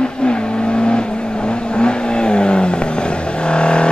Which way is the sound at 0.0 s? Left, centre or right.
Left.